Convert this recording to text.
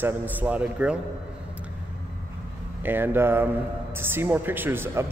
7 slotted grille. And to see more pictures of